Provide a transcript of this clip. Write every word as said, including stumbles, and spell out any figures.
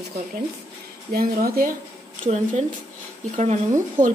చేసుకోవాలి ఫ్రెండ్స్. దాని తర్వాత చూడండి ఫ్రెండ్స్, ఇక్కడ మనము హోల్.